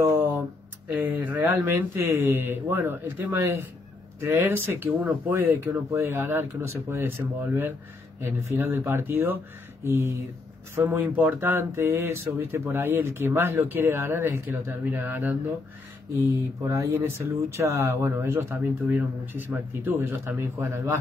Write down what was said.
Realmente, bueno, el tema es creerse que uno puede ganar, que uno se puede desenvolver en el final del partido, y fue muy importante eso, viste, por ahí el que más lo quiere ganar es el que lo termina ganando, y por ahí en esa lucha, bueno, ellos también tuvieron muchísima actitud, ellos también juegan al básquet.